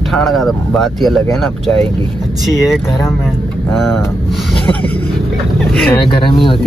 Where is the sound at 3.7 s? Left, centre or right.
Centre.